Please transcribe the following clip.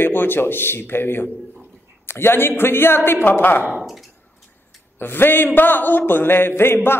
ve k'oˆ ve chi shiˍ hpehꞈ ve yoˬ. Yaꞈ nyi Hkriꞈ yaˇ teˇ hpaˍ hpaˍ venˇbaˆ uˉ peunˍ leh venˇbaˆ